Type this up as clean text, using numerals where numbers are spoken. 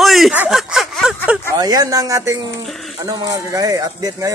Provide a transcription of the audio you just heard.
Uy! Ayan ang ating ano mga kagahe, update ngayon.